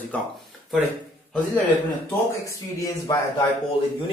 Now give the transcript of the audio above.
ꯀꯣ ꯐꯔꯦ ꯍꯧꯖꯤꯛ ꯂꯩꯔꯦ ꯑꯩꯈꯣꯏꯅ torque experienced by a dipole in.